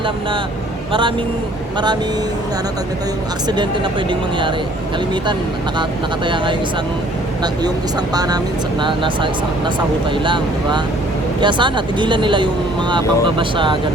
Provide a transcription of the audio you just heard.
Alam na maraming maraming ano tawag nito, yung aksidente na pwedeng mangyari. Kalimitan nakataya nga yung isang paa namin nasa hukay lang, di ba? Kaya sana tigilan nila yung mga pambabash sa.